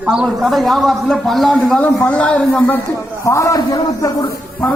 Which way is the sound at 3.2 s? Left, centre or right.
Left.